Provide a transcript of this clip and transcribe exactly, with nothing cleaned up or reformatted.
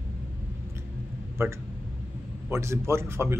But what is important formula